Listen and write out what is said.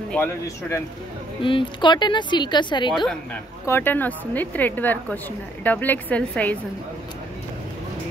College student. Cotton silk sir ఇది? Cotton ma'am. Cotton వస్తుంది, thread work వస్తుంది, XXL size ఉంది.